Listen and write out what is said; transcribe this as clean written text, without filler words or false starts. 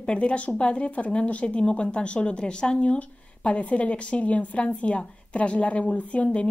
Perder a su padre, Fernando VII, con tan solo 3 años, padecer el exilio en Francia tras la Revolución de